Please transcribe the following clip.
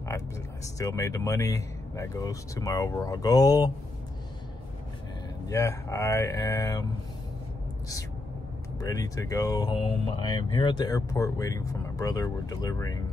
I still made the money. That goes to my overall goal. And yeah, I am just ready to go home. I am here at the airport waiting for my brother. We're delivering.